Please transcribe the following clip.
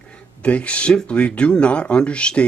They simply do not understand.